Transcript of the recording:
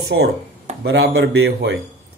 16 બરાબર 2 હોય.